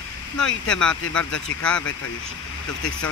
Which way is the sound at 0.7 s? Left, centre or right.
Centre.